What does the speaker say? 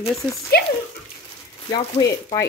This is... Y'all quit fighting.